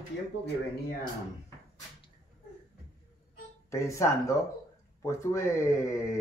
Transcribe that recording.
Tiempo que venía pensando, pues tuve.